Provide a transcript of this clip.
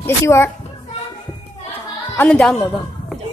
Yes, you are. On the down low, though.